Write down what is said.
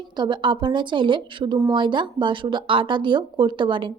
তবে আপনারা চাইলে শুধু ময়দা বা শুধু আটা দিয়েও করতে পারেন।